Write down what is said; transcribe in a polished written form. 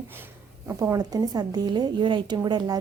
അപ്പോൾ ഓണത്തിന് സദ്യയിൽ ഈ ഒരു ഐറ്റം കൂടെ എല്ലാവരും.